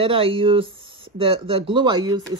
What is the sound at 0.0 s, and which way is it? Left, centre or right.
Speech, centre.